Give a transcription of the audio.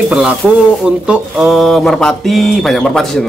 Berlaku untuk merpati, banyak merpati sih.